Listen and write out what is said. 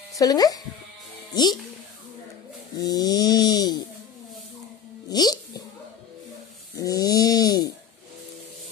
சொல்லுங்க. இ, ஈ, இ, ஈ.